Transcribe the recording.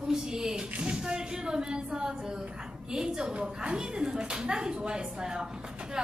조금씩 책을 읽으면서 개인적으로 강의 듣는 걸 상당히 좋아했어요.